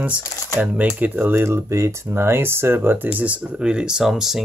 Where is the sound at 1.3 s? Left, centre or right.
Right.